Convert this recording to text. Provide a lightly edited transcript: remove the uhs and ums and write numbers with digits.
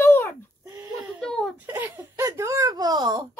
What's adorbs? Adorable.